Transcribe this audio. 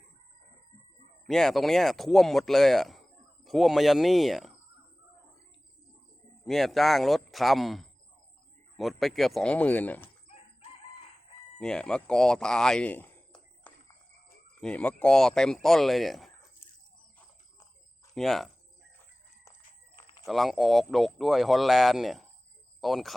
เนี่ยตรงเนี้ยท่วมหมดเลยอ่ะ ท่วมมายันนี่อ่ะ เนี่ยจ้างรถทำ หมดไปเกือบ20,000อ่ะ เนี่ยมะกอตายนี่ นี่มะกอเต็มต้นเลยเนี่ย เนี่ย กำลังออกดกด้วยฮอลแลนด์เนี่ย ต้น